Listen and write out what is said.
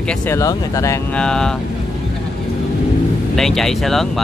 Các xe lớn người ta đang chạy xe lớn.